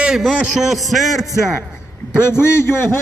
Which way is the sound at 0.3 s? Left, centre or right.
Centre.